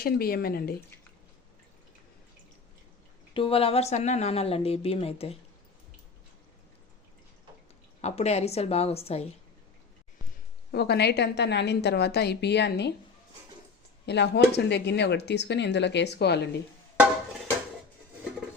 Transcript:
బియ్యమేనండి. 12 hours అన్నా నానాలండి ఈ బియ్యం అయితే, అప్పుడే అరిసెలు బాగా వస్తాయి. ఒక నైట్ అంతా నానిన తర్వాత ఈ బియ్యాన్ని ఇలా హోల్స్ ఉండే గిన్నె ఒకటి తీసుకుని ఇందులోకి వేసుకోవాలండి.